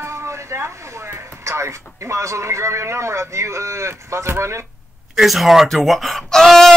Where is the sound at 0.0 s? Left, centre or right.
Right.